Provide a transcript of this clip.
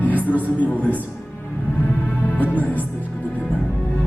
Я зрозумів, Олесю. Одна є стежка до тебе.